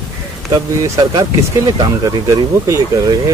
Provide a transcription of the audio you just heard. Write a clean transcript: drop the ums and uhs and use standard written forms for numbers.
तब ये सरकार किसके लिए काम कर रही है? गरीबों के लिए कर रही है।